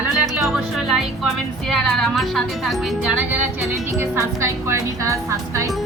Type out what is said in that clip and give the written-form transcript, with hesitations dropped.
ভালো লাগলে অবশ্যই like, comment, share আর আমার সাথে থাকবেন। যারা যারা চ্যানেলটিকে সাবস্ক্রাইব করেনি তারা সাবস্ক্রাইব।